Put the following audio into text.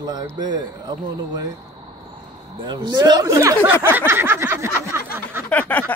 Like, man, I'm on the way. Never. Never.